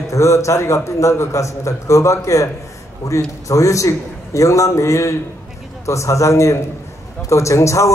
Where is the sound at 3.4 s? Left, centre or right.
Left.